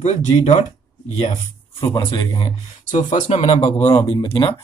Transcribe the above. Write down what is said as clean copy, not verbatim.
G dot F prove பண்ண சொல்லியிருக்காங்க. So first நம்ம என்ன பார்க்க போகிறோம் அப்படின்னு பார்த்தீங்கன்னா,